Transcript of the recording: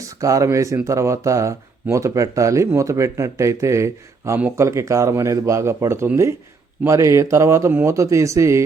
కారం వేసిన తర్వాత మూత పెట్టాలి. మూత పెట్టినట్టయితే ఆ ముక్కలకి కారం అనేది బాగా పడుతుంది. మరి తర్వాత మూత తీసి.